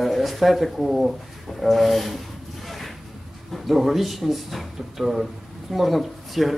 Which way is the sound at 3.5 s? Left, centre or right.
Centre.